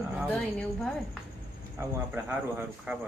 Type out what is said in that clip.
દહીં ને એવું ભાવે. આવું આપણે સારું સારું ખાવાનું.